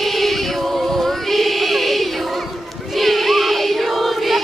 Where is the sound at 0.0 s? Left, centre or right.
Centre.